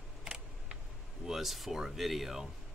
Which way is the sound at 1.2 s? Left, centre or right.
Centre.